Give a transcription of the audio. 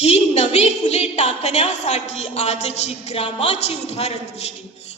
ही नवी फुले टाकण्यासाठी आजची ग्रामाची उदार दृष्टी.